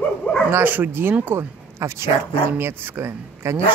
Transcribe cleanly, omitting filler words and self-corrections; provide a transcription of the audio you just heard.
Нашу Динку, овчарку немецкую, конечно,